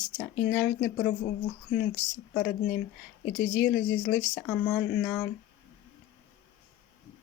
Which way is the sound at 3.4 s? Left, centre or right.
Left.